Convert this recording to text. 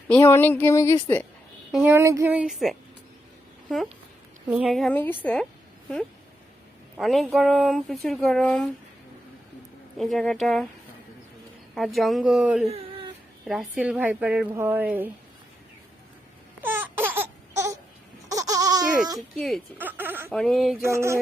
মিহা অনেক ঘেমে গেছে, মিহা অনেক ঘেমে গেছে। মিহা ঘেমে গেছে। অনেক গরম, প্রচুর গরম এই জায়গাটা। আর জঙ্গল, রাসেল ভাইপারের ভয়। কি হয়েছে, কি হয়েছে? অনেক জঙ্গল।